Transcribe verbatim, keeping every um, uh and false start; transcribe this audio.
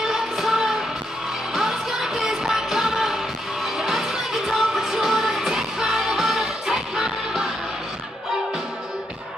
Like summer, all it's gonna be is my karma. You're acting like you don't, but you wanna take my Nirvana, take my Nirvana.